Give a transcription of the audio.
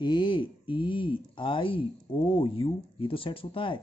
A E I O U, ये तो sets होता है।